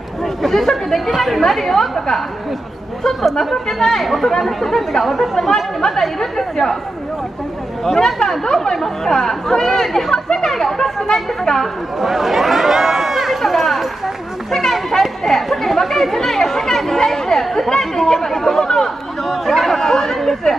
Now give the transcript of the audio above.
就職できなくなるよとか、ちょっと情けない大人の人たちが私の周りにまだいるんですよ。皆さんどう思いますか？そういう日本社会がおかしくないですか？人々が社会に対して、特に若い世代が社会に対して訴えていけばいくほど社会は変わるんです。